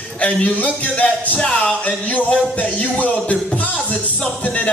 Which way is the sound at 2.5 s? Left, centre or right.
Left.